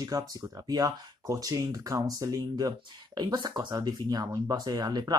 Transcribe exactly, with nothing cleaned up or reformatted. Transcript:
Psicoterapia, coaching, counseling. In base a cosa la definiamo? In base alle pratiche?